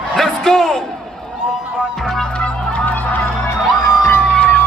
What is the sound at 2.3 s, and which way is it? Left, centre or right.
Run, left.